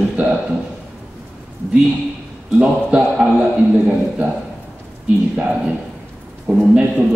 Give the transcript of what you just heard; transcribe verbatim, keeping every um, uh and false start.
Risultato di lotta alla illegalità in Italia, con un metodo.